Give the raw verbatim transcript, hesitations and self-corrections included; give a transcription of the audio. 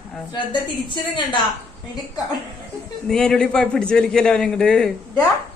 ശ്രദ്ധ തിരിച്ചതും കണ്ടാ. നീ അതിനുള്ളിൽ പോയി പിടിച്ചു വലിക്കല്ലേ അവനങ്ങോട്ട്.